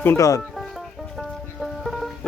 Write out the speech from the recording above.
কোনটার?